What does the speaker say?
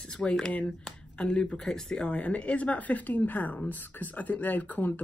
Its way in and lubricates the eye. And it is about £15 because I think they've cornered the